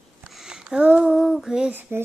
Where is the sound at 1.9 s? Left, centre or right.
Right.